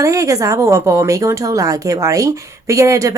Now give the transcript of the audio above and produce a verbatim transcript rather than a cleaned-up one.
ရဲ့ကစားပုံအပေါ်မေးခွန်းထုတ်လာခဲ့ပါတယ်။ပြီးခဲ့တဲ့တပ